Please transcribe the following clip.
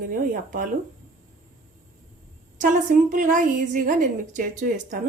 ఈ అప్పాలు చాలా సింపుల్గా ఈజీగా నేను మీకు చేసి చూపిస్తాను.